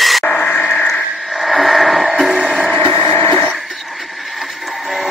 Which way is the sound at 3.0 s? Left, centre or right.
Left.